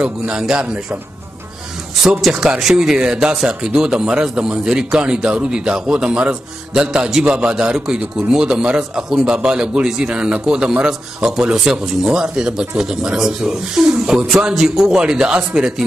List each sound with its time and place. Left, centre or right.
0.0 s speech: centre
2.3 s speech: centre